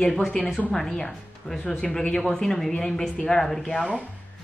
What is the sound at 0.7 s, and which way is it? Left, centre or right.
Speech, centre.